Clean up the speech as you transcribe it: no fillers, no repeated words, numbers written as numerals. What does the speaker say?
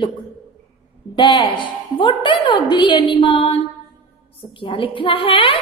Look, dash, what an ugly animal. So क्या लिखना है?